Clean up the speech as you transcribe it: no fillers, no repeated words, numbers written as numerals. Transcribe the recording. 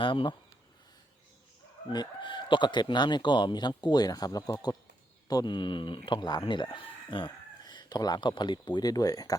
ำเนาะ มีตัวกักเก็บน้ำนี่ก็มีทั้งกล้วยนะครับ แล้วก็ต้นทองหลางนี่แหละ ทองหลางก็ผลิตปุ๋ยได้ด้วยกัก